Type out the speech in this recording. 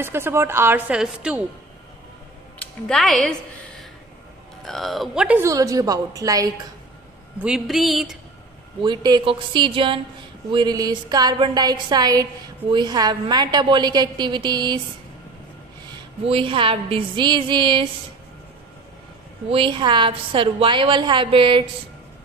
Discuss about ourselves too. Guys, what is zoology about? Like, we breathe, we take oxygen, we release carbon dioxide, we have metabolic activities, we have diseases, we have survival habits.